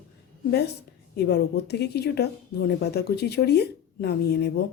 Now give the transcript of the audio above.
ব্যাস, এবার ওপর থেকে কিছুটা ধনে পাতা কুচি ছড়িয়ে নামিয়ে নেব।